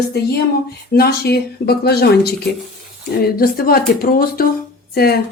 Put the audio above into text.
Достаємо наші баклажанчики. Доставати просто, це.